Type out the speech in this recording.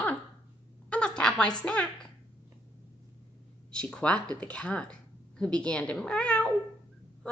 I must have my snack." She quacked at the cat, who began to meow.